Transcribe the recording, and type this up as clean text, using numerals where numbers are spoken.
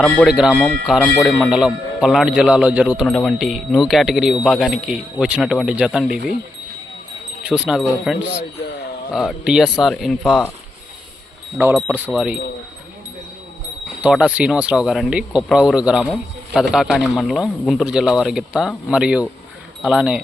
కారంపూడి గ్రామం, కారంపూడి మండలం, పల్నాడు జిల్లాలో జరుగుతున్నటువంటి న్యూ కేటగిరీ విభాగానికి వచ్చినటువంటి జతండి ఇవి. చూస్తున్నారు కదా friends, TSR infra developers వారి తోట శ్రీనివాసరావు గారండి, కొప్రావూరు గ్రామం, పెదకాకాని మండలం, గుంటూరు జిల్లా వారి గిత్త. మరియు అలానే